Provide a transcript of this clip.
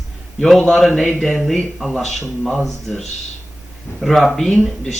Yolları ne denli anlaşılmazdır. Rabbin.